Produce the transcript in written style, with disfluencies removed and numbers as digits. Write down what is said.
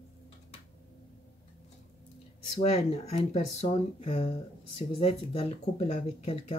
Soin à une personne, si vous êtes dans le couple avec quelqu'un.